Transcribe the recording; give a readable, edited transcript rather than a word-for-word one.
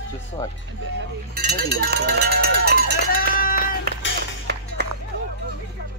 Just like A bit heavy. Heavy inside.